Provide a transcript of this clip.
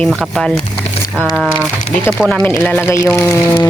Makapal. Dito po namin ilalagay yung